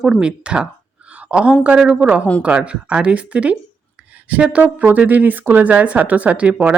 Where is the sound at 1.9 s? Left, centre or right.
Right.